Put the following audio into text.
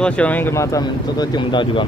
喜欢个马咱们多多点大就吧。